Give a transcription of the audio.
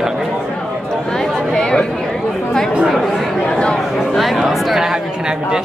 Hungry? I'm okay. Are you hungry? No, I'm starving. Can I have your dish?